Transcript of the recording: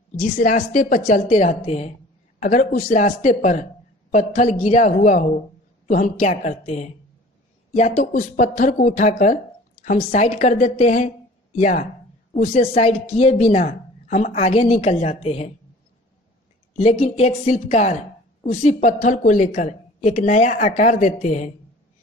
जिस रास्ते पर चलते रहते हैं, अगर उस रास्ते पर पत्थर गिरा हुआ हो तो हम क्या करते हैं? या तो उस पत्थर को उठाकर हम साइड कर देते हैं या उसे साइड किए बिना हम आगे निकल जाते हैं। लेकिन एक शिल्पकार उसी पत्थर को लेकर एक नया आकार देते हैं।